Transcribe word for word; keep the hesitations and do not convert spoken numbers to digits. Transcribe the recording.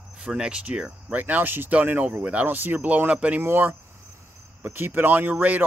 for next year. Right now, she's done and over with. I don't see her blowing up anymore, but keep it on your radar.